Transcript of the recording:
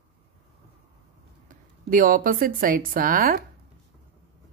The opposite sides are.